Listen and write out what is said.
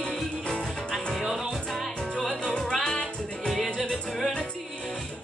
I held on tight, enjoyed the ride to the edge of eternity.